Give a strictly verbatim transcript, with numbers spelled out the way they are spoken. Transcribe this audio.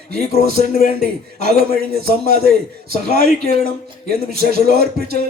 ഈ ക്രൂസറിന് വേണ്ടി അകമഴിഞ്ഞ് സമ്മതി സഹായിക്കണം എന്ന് വിശേഷം ഓർപ്പിച്ച്.